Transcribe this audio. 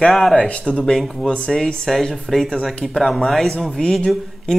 Caras, tudo bem com vocês? Sérgio Freitas aqui para mais um vídeo e